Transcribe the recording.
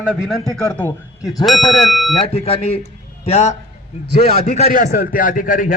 विनंती करतो की जोपर्यंत या ठिकाणी त्या जे अधिकारी असेल ते अधिकारी ह्या.